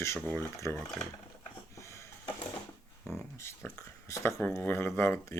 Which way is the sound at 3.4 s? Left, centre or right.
Left.